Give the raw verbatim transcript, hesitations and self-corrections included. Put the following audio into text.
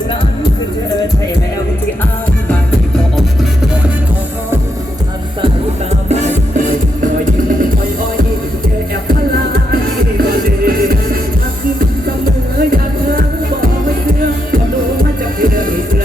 นั้นคือเธอใช่แล้วที่อ้างมาที่บอกก่อนน้องทางสายตาไม่ปล่อยรอยยิ้มอ่อยๆเธอแอบพลายบ่ลืมทักเสมออยากเธอบอกเสื้อก็ตัวจะเพื่อให้เสื้อ